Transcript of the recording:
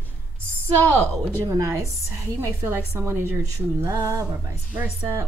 So, Geminis, you may feel like someone is your true love or vice versa,